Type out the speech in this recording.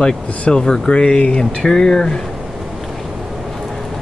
Like the silver gray interior.